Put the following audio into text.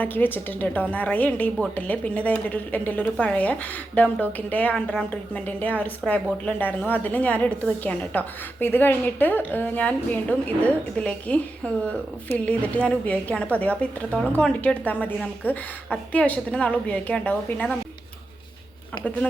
ആക്കി വെച്ചിട്ടുണ്ട് കേട്ടോ. നിറയെ ഉണ്ട് ഈ ബോട്ടിൽ. പിന്നെ ഇത് എന്റെ ഒരു പഴയ ഡെർംഡോക്കിന്റെ അണ്ടർ ആം ട്രീറ്റ്മെൻറ്റിന്റെ ആ ഒരു സ്പ്രേ ബോട്ടിലുണ്ടായിരുന്നു, അതിന് ഞാൻ എടുത്ത് വെക്കുകയാണ് കേട്ടോ. അപ്പോൾ ഇത് കഴിഞ്ഞിട്ട് ഞാൻ വീണ്ടും ഇതിലേക്ക് ഫില്ല് ചെയ്തിട്ട് ഞാൻ ഉപയോഗിക്കുകയാണ് പതിവ്. അപ്പോൾ ഇത്രത്തോളം ക്വാണ്ടിറ്റി എടുത്താൽ മതി, നമുക്ക് അത്യാവശ്യത്തിന് നാളെ ഉപയോഗിക്കാനുണ്ടാവും. പിന്നെ അപ്പോൾ ഇത്.